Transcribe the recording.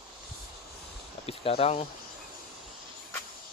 Tapi sekarang.